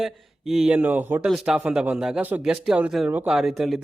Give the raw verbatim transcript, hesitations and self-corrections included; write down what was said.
ಈ ಏನು hotel staff ಅಂತ ಬಂದಾಗ, ಸೊ ಗೆಸ್ಟ್ ಯಾವ ರೀತಿ ಇರಬೇಕು ಆ ರೀತಿಯಲ್ಲಿ.